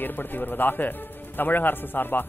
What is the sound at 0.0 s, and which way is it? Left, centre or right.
Speech, left.